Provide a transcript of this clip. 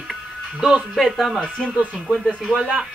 2 beta más 150 es igual a